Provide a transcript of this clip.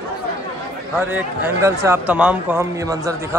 हर एक एंगल से आप तमाम को हम ये मंज़र दिखा।